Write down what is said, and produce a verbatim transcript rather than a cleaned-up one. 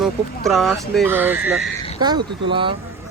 खूप त्रास लय माणूसला. काय होतं तुला?